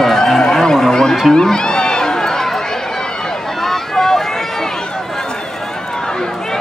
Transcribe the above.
And Allen are 1-2.